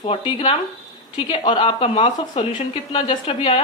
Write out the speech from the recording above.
40 ग्राम, ठीक है। और आपका mass of solution कितना जस्ट अभी आया?